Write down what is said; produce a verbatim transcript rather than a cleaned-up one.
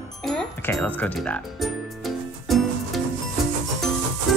Uh-huh. Okay, let's go do that.